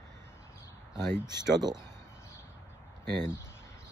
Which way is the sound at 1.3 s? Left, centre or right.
Right.